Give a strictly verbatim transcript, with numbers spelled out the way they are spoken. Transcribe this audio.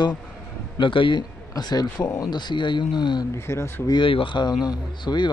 La calle hacia el fondo, sí hay una ligera subida y bajada, una subida y bajada.